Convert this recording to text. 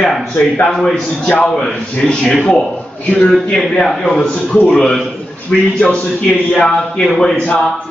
量，所以单位是焦耳，以前学过。Q 是电量，用的是库仑，V 就是电压、电位差。